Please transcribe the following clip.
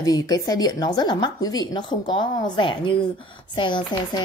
Vì cái xe điện nó rất là mắc quý vị, nó không có rẻ như xe.